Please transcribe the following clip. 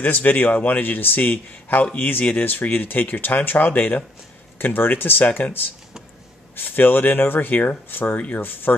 This video, I wanted you to see how easy it is for you to take your time trial data, convert it to seconds, fill it in over here for your first.